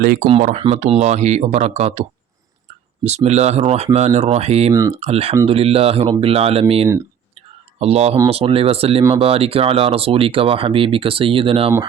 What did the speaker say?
അലൈക്കും വറഹ്മത്തുള്ളാഹി വബറകാതുഹു. ബിസ്മില്ലാഹിർ റഹ്മാനിർ റഹീം. അൽഹംദുലില്ലാഹി റബ്ബിൽ ആലമീൻ. അല്ലാഹുമ്മ സ്വല്ലി വസല്ലിം വബാരിക് അലാ റസൂലിക വഹബീബിക സയ്യിദനാ.